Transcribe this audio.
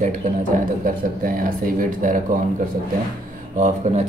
Set करना चाहें तो कर सकते हैं। यहाँ से इवेंट्स वगैरह को ऑन कर सकते हैं, ऑफ करना।